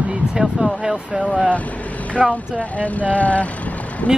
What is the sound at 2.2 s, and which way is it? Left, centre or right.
Speech, right.